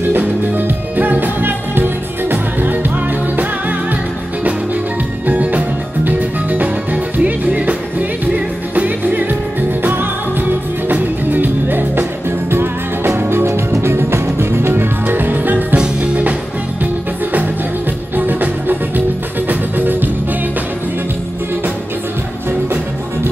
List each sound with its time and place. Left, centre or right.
0.1 s music: right
5.2 s music: right
10.9 s music: right
18.1 s music: right